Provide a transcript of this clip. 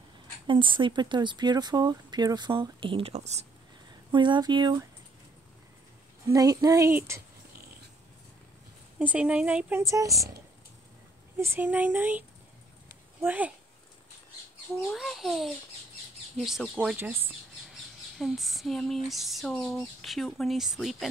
And sleep with those beautiful, beautiful angels. We love you. Night, night. You say night, night, princess? You say night, night? What? What? You're so gorgeous. And Sammy's so cute when he's sleeping.